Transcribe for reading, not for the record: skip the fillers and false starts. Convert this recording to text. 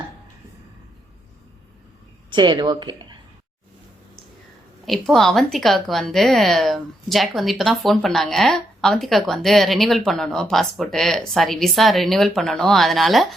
சரி, ஓகே. இப்போது அவந்திகாவுக்கு வந்து ஜாக் வந்து இப்போ தான் ஃபோன் பண்ணாங்க. அவந்திகாவுக்கு வந்து ரெனிவல் பண்ணணும் passport, sorry visa renewal பண்ணணும். அதனால்